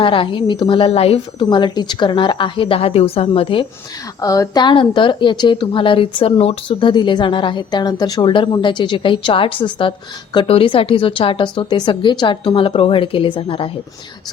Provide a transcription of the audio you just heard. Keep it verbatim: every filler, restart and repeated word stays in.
आहे. मी तुम्हाला लाईव्ह तुम्हाला टीच करणार आहे दहा दिवसांमध्ये. अ, त्यानंतर याचे तुम्हाला रितसर नोट्ससुद्धा दिले जाणार आहेत. त्यानंतर शोल्डर मुंड्याचे जे काही चार्ट्स असतात, कटोरीसाठी जो चार्ट असतो, ते सगळे चार्ट तुम्हाला प्रोव्हाइड केले जाणार आहेत.